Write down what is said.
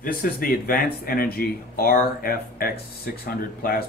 This is the Advanced Energy RFX 600 plasma.